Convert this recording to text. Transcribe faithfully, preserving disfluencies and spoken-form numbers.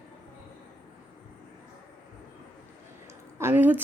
আমি হচ্ছে।